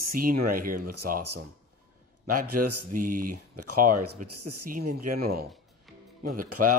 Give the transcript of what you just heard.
Scene right here looks awesome. Not just the cars, but just the scene in general. You know, the clouds.